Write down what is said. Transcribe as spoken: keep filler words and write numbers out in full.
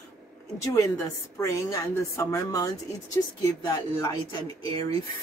During the spring and the summer months, it just gives that light and airy.